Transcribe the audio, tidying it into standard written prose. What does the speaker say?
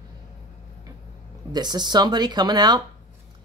This is somebody coming out.